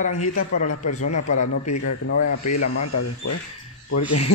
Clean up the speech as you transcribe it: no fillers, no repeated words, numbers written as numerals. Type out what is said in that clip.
Naranjitas para las personas, para no pedir, que no vayan a pedir la manta después, porque